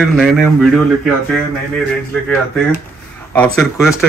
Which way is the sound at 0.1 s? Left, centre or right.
Centre.